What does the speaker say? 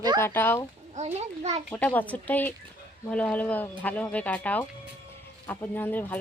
কাটাও, গোটা বছরটাই ভালোভাবে কাটাও, আপনজনদের ভালো।